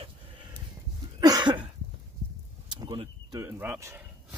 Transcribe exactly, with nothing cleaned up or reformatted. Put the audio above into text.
I'm going to do it in wraps.